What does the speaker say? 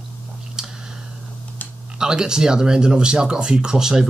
And I get to the other end, and obviously I've got a few crossover